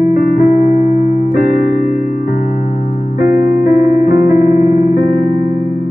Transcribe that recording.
(no speech)